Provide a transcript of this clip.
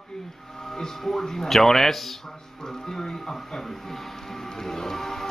Jonas?